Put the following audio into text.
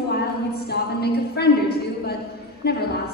A while he'd stop and make a friend or two, but never last.